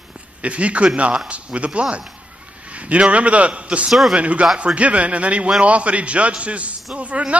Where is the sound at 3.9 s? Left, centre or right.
Centre.